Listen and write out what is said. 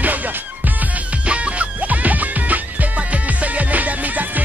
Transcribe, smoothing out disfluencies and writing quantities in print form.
Know ya. If I didn't say your name, that means I did.